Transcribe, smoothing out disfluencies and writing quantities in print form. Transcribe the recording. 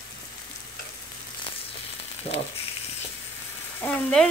And there's